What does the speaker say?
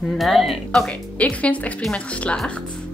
Nee. Oké, ik vind het experiment geslaagd.